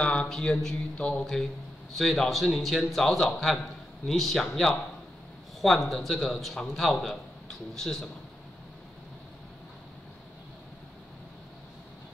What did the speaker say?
啊、PNG 都 OK。所以老师您先找找看，你想要换的这个床套的图是什么？